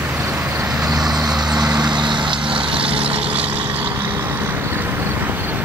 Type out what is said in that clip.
(no speech)